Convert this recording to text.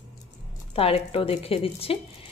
তার একটু দেখিয়ে দিচ্ছি।